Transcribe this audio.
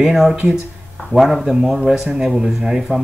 Being orchids, one of the most recent evolutionary